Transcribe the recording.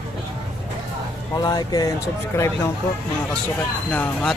Pa-like and subscribe naman po mga kasuke ng